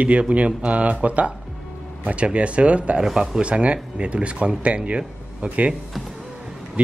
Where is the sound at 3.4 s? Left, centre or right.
Right.